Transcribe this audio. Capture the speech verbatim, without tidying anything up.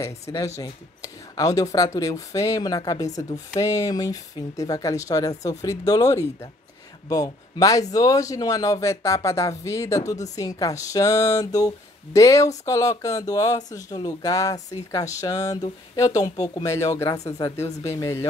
Né, gente? Onde eu fraturei o fêmur, na cabeça do fêmur, enfim, teve aquela história sofrida e dolorida. Bom, mas hoje, numa nova etapa da vida, tudo se encaixando, Deus colocando ossos no lugar, se encaixando. Eu tô um pouco melhor, graças a Deus, bem melhor.